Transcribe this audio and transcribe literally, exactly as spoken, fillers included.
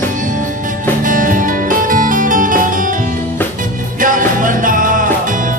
Jak mna.